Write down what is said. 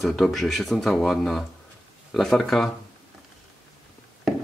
Dobrze świecąca, ładna latarka.